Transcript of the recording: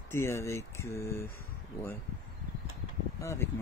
Avec ouais. Avec.